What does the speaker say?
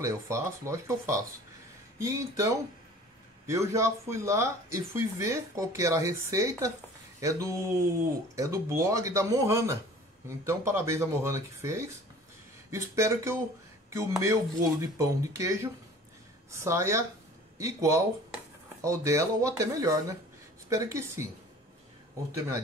Falei, eu faço, lógico que eu faço. E então, eu já fui lá e fui ver qual que era a receita. É do blog da Mohana. Então, parabéns à Mohana que fez. Espero que o meu bolo de pão de queijo saia igual ao dela ou até melhor, né? Espero que sim. Vamos terminar.